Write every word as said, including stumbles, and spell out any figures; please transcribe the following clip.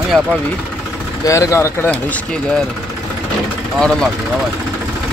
आप भी गैर गार खड़े हैं इसके गैर आड़ लग गया भाई।